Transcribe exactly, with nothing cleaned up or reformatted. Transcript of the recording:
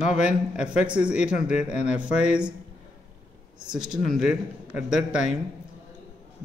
Now when F X is eight hundred and F Y is sixteen hundred, at that time.